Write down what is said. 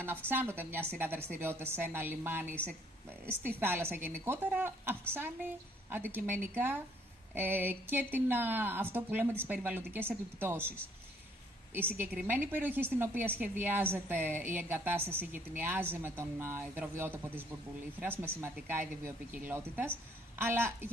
Αυξάνονται μια σειρά δραστηριότητες σε ένα λιμάνι, στη θάλασσα γενικότερα, αυξάνει αντικειμενικά και αυτό που λέμε τις περιβαλλοντικές επιπτώσεις. Η συγκεκριμένη περιοχή στην οποία σχεδιάζεται η εγκατάσταση γειτνιάζει με τον υδροβιότοπο της Μπουρμπουλήθρας, με σημαντικά είδη βιοποικιλότητας, αλλά